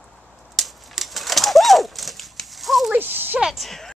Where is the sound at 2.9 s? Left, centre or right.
Right.